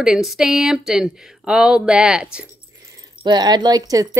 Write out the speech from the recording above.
And stamped and all that. But I'd like to